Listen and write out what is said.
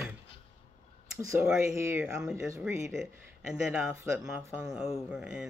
So right here, I'm going to just read it, and then I'll flip my phone over and